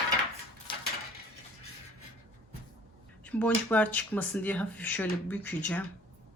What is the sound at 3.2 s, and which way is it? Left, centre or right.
Speech, centre.